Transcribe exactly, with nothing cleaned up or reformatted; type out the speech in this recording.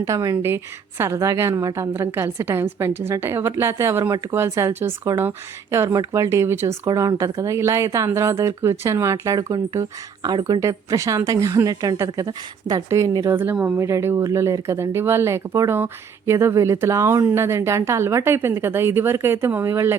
ఉంటామండి సరదాగా అనమాట. అందరం కలిసి టైం స్పెండ్ చేసినట్టు. ఎవరు లేకపోతే ఎవరు మట్టుకు వాళ్ళు సెల్ చూసుకోవడం, ఎవరు మట్టుకు వాళ్ళు టీవీ చూసుకోవడం ఉంటుంది కదా. ఇలా అయితే అందరం దగ్గర కూర్చొని మాట్లాడుకుంటూ ఆడుకుంటే ప్రశాంతంగా ఉన్నట్టు ఉంటుంది కదా. దట్ ఇన్ని రోజులు మమ్మీ డాడీ ఊర్లో లేరు కదండి. వాళ్ళు లేకపోవడం ఏదో వెలుతులా ఉన్నదండి. అంటే అలవాటు అయిపోయింది కదా. ఇది వరకు అయితే మమ్మీ వాళ్ళు.